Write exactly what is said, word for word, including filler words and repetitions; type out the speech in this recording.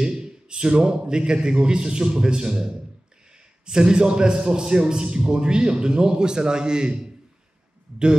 Selon les catégories socioprofessionnelles. Sa mise en place forcée a aussi pu conduire de nombreux salariés de